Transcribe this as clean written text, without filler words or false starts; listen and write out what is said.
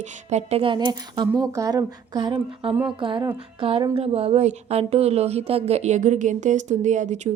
పెట్టగానే అమ్మో కారం కారం, అమ్మో కారం కారం రా బాబాయ్ అంటూ లోహిత ఎగురు గెంతేస్తుంది. అది.